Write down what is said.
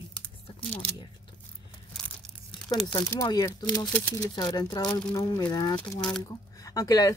Está como abierto. Cuando están como abiertos, no sé si les habrá entrado alguna humedad o algo. Aunque la vez